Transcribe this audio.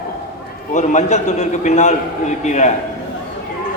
ஒரு மஞ்சள் துண்டிற்கு பின்னால் இருக்கிற.